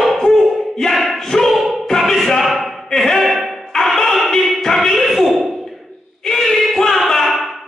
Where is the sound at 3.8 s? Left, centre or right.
Centre.